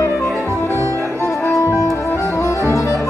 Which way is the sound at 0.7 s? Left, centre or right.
Right.